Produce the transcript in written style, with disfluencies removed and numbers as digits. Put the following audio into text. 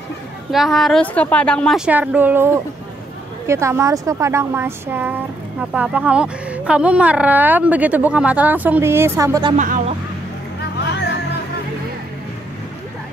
Nggak harus ke Padang Mahsyar dulu. Kita mah harus ke Padang Mahsyar. Nggak apa-apa, kamu merem begitu buka mata langsung disambut sama Allah.